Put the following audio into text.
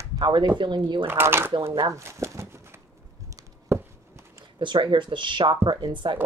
How are they feeling you and how are you feeling them? This right here is the Chakra Insight.